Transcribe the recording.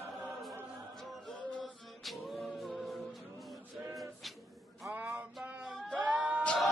Amandla.